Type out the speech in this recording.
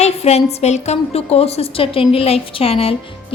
Hi friends, welcome to Co Sister Trendy Life channel.